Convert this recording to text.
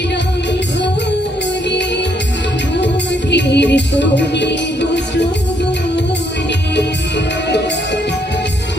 রঙ্গনে বধির শুনিব শ্রবণে।